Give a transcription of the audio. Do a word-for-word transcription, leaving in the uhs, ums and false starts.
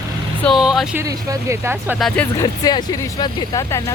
So अशी रिश्वत घेतात, स्वतःचेच घरचे अशी रिश्वत घेतात त्यांना.